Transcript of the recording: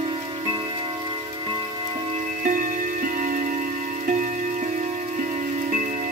(no speech)